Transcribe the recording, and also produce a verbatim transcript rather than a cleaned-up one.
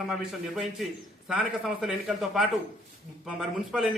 సమావేశం నిర్వహించి స్థానిక సంస్థల ఎన్నికలతో పాటు మరి మున్సిపల్.